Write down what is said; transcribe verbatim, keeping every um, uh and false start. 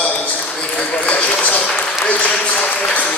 იცით, მე მე ჩემს მე ჩემს საქმეს.